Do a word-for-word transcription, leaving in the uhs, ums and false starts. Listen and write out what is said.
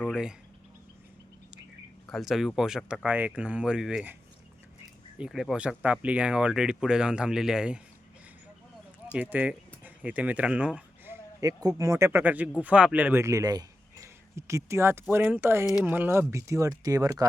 Road आहे. खालचा view पाहू शकता, काय एक नंबर व्ह्यू आहे. इकडे पाहू शकता, आपली गँग ऑलरेडी पुढे जाऊन थांबलेली आहे. येथे येथे मित्रांनो, एक खूप मोठ्या प्रकारची गुफा आपल्याला भेटलेली आहे. ही किती आतपर्यंत आहे, मला भीती वाटते बरं का.